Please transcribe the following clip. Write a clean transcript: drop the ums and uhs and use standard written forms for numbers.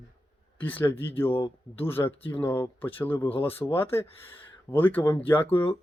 Після відео дуже активно почали ви голосувати. Велике вам дякую.